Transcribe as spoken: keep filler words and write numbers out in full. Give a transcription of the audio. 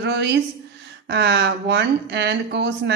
Is one and cos.